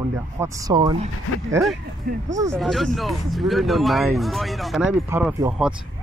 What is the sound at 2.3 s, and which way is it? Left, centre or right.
Speech, centre.